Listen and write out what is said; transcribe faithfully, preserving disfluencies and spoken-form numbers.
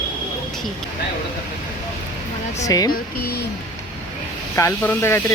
ठीक. मला तर Same? वाटतं की कालपर्यंत काहीतरी.